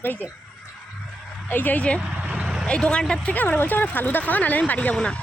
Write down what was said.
এই যে এই যে এই যে এই দোকানটার থেকে আমরা বলছি আমরা ফালুদা খাওয়া, নাহলে আমি বাড়ি যাবো না।